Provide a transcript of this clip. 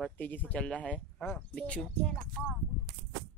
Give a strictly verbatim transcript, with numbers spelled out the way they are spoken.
बहुत तेजी से चल रहा है बिच्छू।